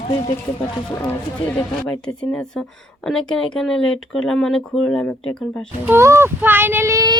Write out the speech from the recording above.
দেখতে পাচ্ছেন, আমার কিছুই দেখা পাইতেছি না। সো অনেকক্ষণ এখানে লেট করলাম, মানে ঘুরলাম একটু, এখন বাসায়। ও ফাইনালি।